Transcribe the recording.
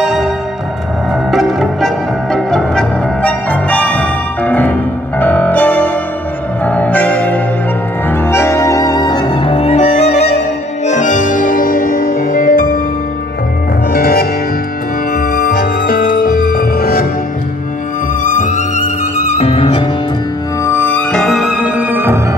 (no speech)